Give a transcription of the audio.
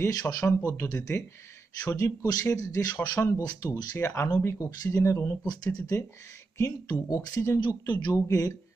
শ্বসন পদ্ধতিতে সজীব কোষের যে শ্বসন বস্তু সে আণবিক অক্সিজেনের অনুপস্থিতিতে কিন্তু অক্সিজেনযুক্ত যৌগের।